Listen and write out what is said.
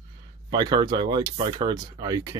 Buy cards I like, buy cards I